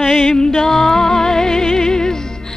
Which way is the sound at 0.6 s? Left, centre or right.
Centre.